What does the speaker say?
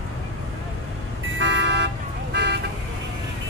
(no speech)